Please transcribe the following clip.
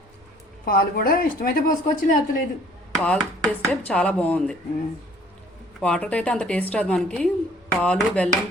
పాలు కూడా ఇష్టమైతే పోసుకోవచ్చు, లేకపోతే లేదు. పాలు తెస్తే చాలా బాగుంది. వాటర్తో అయితే అంత టేస్ట్ రాదు మనకి. పాలు బెల్లం.